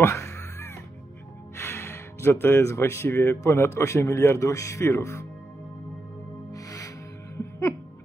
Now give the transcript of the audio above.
Że to jest właściwie ponad 8 miliardów świrów.